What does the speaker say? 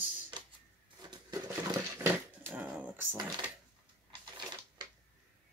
Looks like.